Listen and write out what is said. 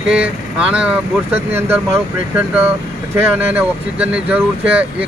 કે આણે બોરસદની અંદર મારો પેશન્ટ છે અને એને ઓક્સિજનની જરૂર છે. એ.